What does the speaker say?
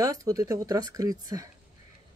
Даст вот это вот раскрыться.